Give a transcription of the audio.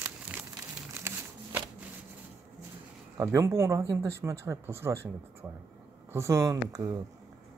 그러니까 면봉으로 하기 힘드시면 차라리 붓으로 하시는 게 더 좋아요. 붓은 그